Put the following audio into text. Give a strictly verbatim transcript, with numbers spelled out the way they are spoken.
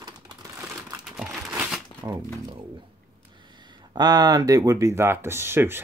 Oh, oh no. And it would be that the Seuss.